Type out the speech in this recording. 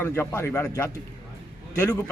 చెప్పాలి ఈవేళ జాతికి. తెలుగు.